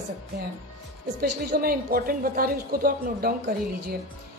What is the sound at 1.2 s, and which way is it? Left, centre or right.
A woman's voice, right.